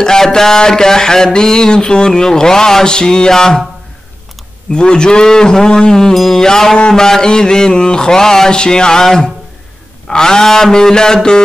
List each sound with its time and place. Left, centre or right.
0.0 s a man's voice: centre
4.7 s a man's voice: centre